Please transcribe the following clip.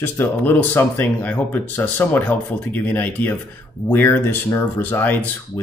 Just a little something. I hope it's somewhat helpful to give you an idea of where this nerve resides.